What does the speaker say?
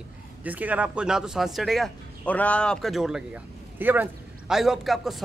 जिसके कारण आपको ना तो सांस चढ़ेगा और ना आपका जोर लगेगा। ठीक है friends, I hope कि आपको।